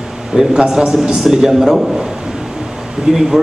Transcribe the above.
ወይም ከ16 ልጀምረው። Beginning.